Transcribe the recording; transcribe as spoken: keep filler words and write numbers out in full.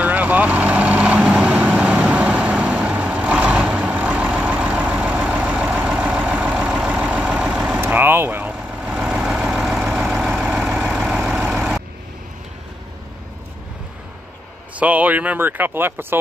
Rev up. Oh well. So you remember a couple episodes